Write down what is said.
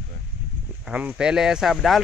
हम पहले ऐसा डाल।